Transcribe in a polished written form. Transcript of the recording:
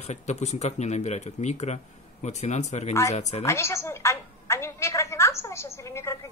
Допустим, как мне набирать? Вот микро, вот финансовая организация, да? Они сейчас, они микрофинансовые сейчас или микрокредитные?